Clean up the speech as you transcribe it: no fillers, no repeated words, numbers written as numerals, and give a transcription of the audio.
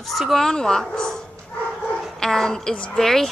Loves to go on walks and is very